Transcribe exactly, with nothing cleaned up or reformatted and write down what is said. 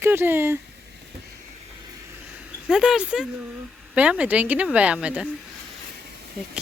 Göre. Ne dersin? Beğenmedi. Rengini mi beğenmedin? Peki.